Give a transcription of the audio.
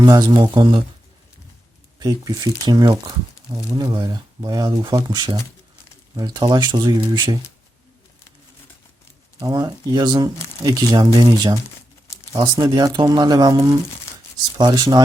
Büyümez mi o konuda pek bir fikrim yok. Ama bu ne böyle? Bayağı da ufakmış ya. Böyle talaş tozu gibi bir şey. Ama yazın ekeceğim, deneyeceğim. Aslında diğer tohumlarla ben bunun siparişini